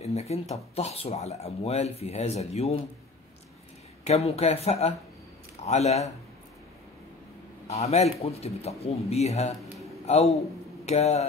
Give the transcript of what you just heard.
انك انت بتحصل على أموال في هذا اليوم كمكافأة على أعمال كنت بتقوم بيها، أو.